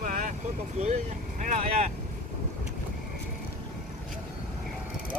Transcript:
Mà. Con cọc dưới đây nha. Anh Lợi à.